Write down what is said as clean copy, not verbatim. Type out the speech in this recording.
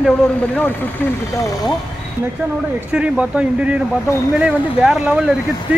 எவ்வளோ வரும்னு பார்த்தீங்கன்னா ஒரு 15 கிட்ட வரும். நெக்ஸானோட எக்ஸ்டீரியும் பார்த்தோம், இன்டீரியரும் பார்த்தோம். உண்மையிலே வந்து வேறு லெவலில் இருக்குது.